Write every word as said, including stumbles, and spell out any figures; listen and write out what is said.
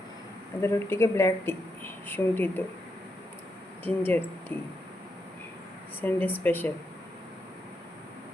ಅದರೊಟ್ಟಿಗೆ black tea, ಶುಂಠಿದ್ದು ginger tea, Sunday special.